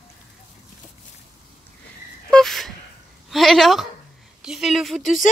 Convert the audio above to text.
Ouf. Alors, tu fais le fou tout seul?